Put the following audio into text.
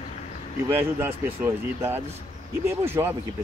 E vai ajudar as pessoas de idades e mesmo jovens que